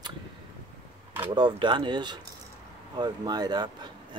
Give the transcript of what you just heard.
Now what I've done is I've made up